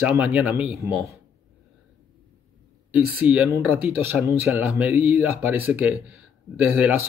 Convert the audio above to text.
Ya mañana mismo. Y sí, en un ratito ya anuncian las medidas, parece que desde las